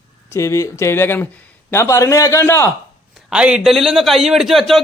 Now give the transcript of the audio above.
ചെവി കേൾക്കാൻ ഞാൻ പറയുന്നത് കേൾക്കണ്ടോ? ആ ഇഡലിലൊന്ന് കൈ പിടിച്ച് വെച്ചോ.